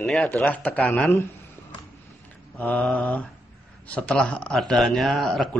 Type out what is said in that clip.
Ini adalah tekanan setelah adanya regulasi.